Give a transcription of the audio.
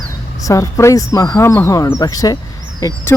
Surprise മഹാമഹമാണ്. പക്ഷേ ഏറ്റവും